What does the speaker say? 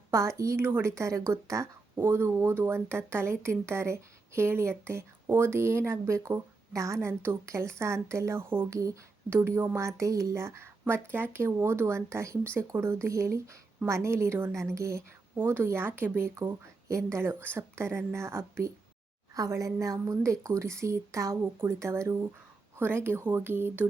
ಅಪ್ಪ ಈಗಲೂ ಹೊಡಿತಾರೆ ಗೊತ್ತಾ? ಓದು ಓದು ಅಂತ ತಲೆ ತಿಂತಾರೆ. ಹೇಳಿ ಅತ್ತೆ, ಓದಿ ಏನಾಗಬೇಕು? ನಾನಂತೂ ಕೆಲಸ ಅಂತೆಲ್ಲ ಹೋಗಿ ದುಡಿಯೋ ಮಾತೇ ಇಲ್ಲ. ಮತ್ಯಾಕೆ ಓದು ಅಂತ ಹಿಂಸೆ ಕೊಡೋದು ಹೇಳಿ? ಮನೇಲಿರೋ ನನಗೆ ಓದು ಯಾಕೆ ಬೇಕು ಎಂದಳು ಸಪ್ತರನ್ನು ಅಪ್ಪಿ. ಅವಳನ್ನು ಮುಂದೆ ಕೂರಿಸಿ ತಾವು ಕುಳಿತವರು ಹೊರಗೆ ಹೋಗಿ.